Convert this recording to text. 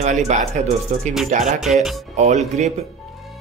वाली बात है दोस्तों कि विटारा के ऑल ग्रिप।